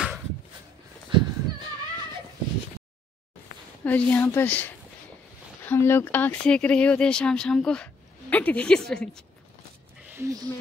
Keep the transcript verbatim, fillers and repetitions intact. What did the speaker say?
और यहाँ पर हम लोग आग सेक रहे होते हैं शाम शाम को। देखिए।